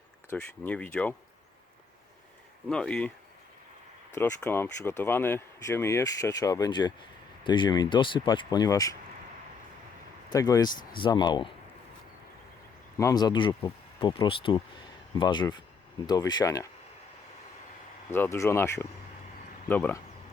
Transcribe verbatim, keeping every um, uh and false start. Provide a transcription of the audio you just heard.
Ktoś nie widział. No i troszkę mam przygotowane ziemi jeszcze. Trzeba będzie tej ziemi dosypać, ponieważ tego jest za mało. Mam za dużo po, po prostu warzyw do wysiania. Za dużo nasion. Dobra.